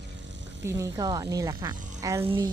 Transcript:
ปีนี้ก็นี่แหละค่ะแอลนี